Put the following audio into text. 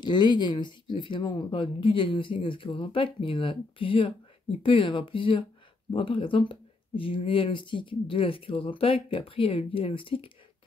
Les diagnostics, parce que finalement on parle du diagnostic de la sclérose en plaques, mais il y en a plusieurs. Il peut y en avoir plusieurs. Moi, par exemple, j'ai eu le diagnostic de la sclérose en plaques, puis après il y a eu le diagnostic